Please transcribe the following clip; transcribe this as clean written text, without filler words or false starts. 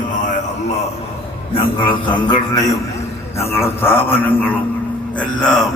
അള്ളാഹ് ഞങ്ങളെ സംഘടനയും ഞങ്ങളെ സ്ഥാപനങ്ങളും എല്ലാം.